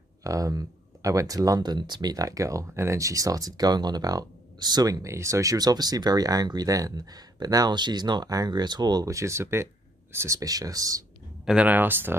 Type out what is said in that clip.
I went to London to meet that girl, and then she started going on about suing me. So she was obviously very angry then, but now she's not angry at all, which is a bit suspicious. And then I asked her,